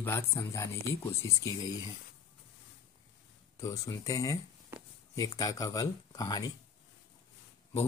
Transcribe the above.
बात समझाने की कोशिश की गई है। तो सुनते हैं एकता का बल कहानी।